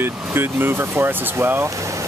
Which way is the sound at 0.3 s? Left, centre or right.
Right.